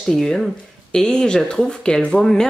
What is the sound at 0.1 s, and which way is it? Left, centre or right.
Speech, centre.